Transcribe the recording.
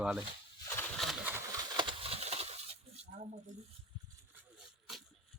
હાલે.